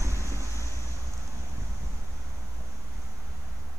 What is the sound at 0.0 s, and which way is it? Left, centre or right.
Vehicle, right.